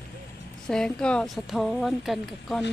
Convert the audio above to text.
แสงก็สะท้อนกันกับก้อน